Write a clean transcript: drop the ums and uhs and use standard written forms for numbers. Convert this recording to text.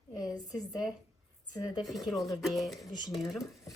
Size de fikir olur diye düşünüyorum.